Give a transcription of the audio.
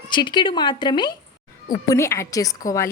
చిటికెడు మాత్రమే ఉప్పుని యాడ్ చేసుకోవాలి.